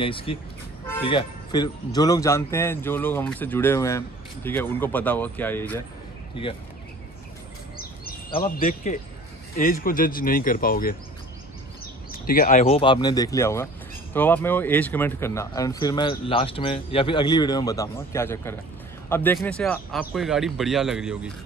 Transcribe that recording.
है इसकी, ठीक है। फिर जो लोग जानते हैं, जो लोग हमसे जुड़े हुए हैं, ठीक है, उनको पता होगा क्या एज है, ठीक है। अब आप देख के एज को जज नहीं कर पाओगे, ठीक है। I hope आपने देख लिया होगा। तो अब आप मेरे को एज कमेंट करना एंड फिर मैं लास्ट में या फिर अगली वीडियो में बताऊंगा क्या चक्कर है। अब देखने से आपको ये गाड़ी बढ़िया लग रही होगी।